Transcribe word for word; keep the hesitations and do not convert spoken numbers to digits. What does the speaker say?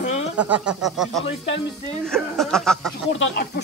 Pirzola ister misin? Çık oradan aç.